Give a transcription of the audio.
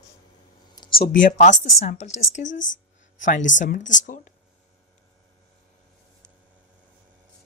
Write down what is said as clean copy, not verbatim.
So we have passed the sample test cases. Finally submit this code.